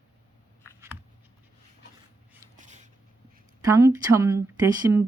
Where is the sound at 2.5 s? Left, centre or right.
Right.